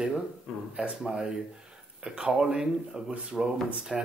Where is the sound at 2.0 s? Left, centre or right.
Centre.